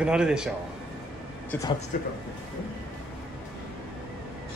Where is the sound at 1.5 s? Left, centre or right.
Centre.